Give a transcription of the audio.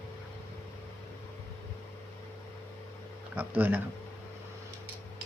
กลับด้วยนะครับ